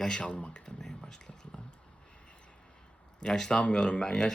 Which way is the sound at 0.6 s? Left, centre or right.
Centre.